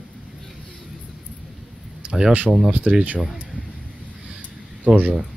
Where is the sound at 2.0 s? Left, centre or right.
Right.